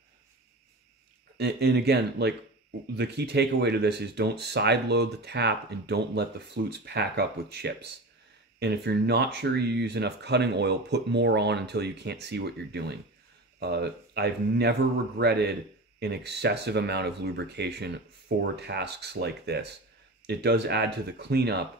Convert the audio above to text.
And again, like, the key takeaway to this is don't sideload the tap and don't let the flutes pack up with chips. And if you're not sure you use enough cutting oil, put more on until you can't see what you're doing. I've never regretted an excessive amount of lubrication for tasks like this. It does add to the cleanup.